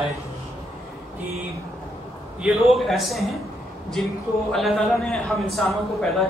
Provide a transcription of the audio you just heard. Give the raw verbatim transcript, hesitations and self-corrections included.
कि ये लोग ऐसे हैं जिनको अल्लाह ताला ने हम इंसानों को पैदा।